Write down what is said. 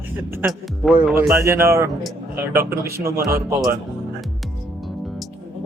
होय होय. माझे नाव डॉक्टर विष्णू मनोहर पवार.